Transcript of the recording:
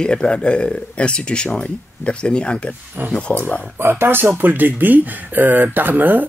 État, institution yi def seen i enquête. Ñu xool, waaw. Waaw, tension politique bi tax na.